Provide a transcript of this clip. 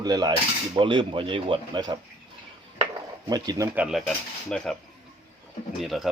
หลายๆที่บ่ลืมพ่อใหญ่อ้วนนะครับ มากินน้ำกันแล้วกันนะครับ นี่แหละครับ